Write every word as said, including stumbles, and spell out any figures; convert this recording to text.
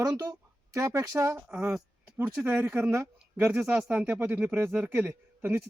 परंतु त्यापेक्षा अं, पुढची तयारी करणं गरजेचं असतं आणि त्या पद्धतीने प्रयत्न जर केले तर निश्चित.